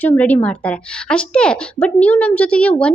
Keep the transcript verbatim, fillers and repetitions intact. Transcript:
Ready ಮಾಡ್ತಾರೆ ಅಷ್ಟೇ. But ನೀವು ನಮ್ಮ ಜೊತೆಗೆ ಒನ್.